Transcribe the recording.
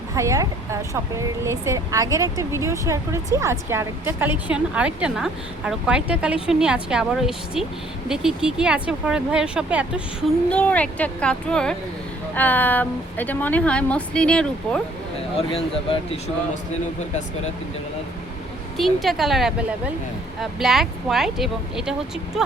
ভাইয়ার শপের লেসের আগের একটা ভিডিও শেয়ার করেছি, আজকে আরেকটা কালেকশন, আরেকটা না আরও কয়েকটা কালেকশন নিয়ে আজকে আবারও এসেছি। দেখি কি কি আছে ফরহাদ ভাইয়ের শপে। এত সুন্দর একটা কাটওয়ার্ক, এটা মনে হয় মসলিনের উপর, অর্গানজা বা টিস্যু বা মসলিনের উপর কাজ করা, তিনটা কালার। তিনটা colour available, black, white এবং এটা হচ্ছে একটু